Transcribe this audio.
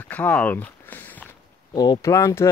Calm, o plantă.